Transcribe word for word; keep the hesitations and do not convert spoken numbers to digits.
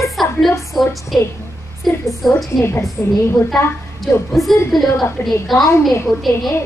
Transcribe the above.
सब लोग सोचते हैं, सिर्फ सोचने भर से नहीं होता। जो बुजुर्ग लोग अपने गांव में होते हैं।